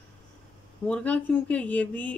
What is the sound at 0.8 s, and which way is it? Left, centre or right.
Speech, centre.